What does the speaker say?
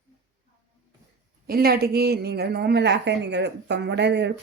இல்லாட்டிக்கு நீங்கள் நார்மலாக நீங்கள் இப்போ முடல்.